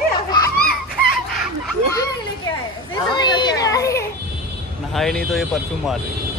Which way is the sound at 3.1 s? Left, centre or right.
Centre.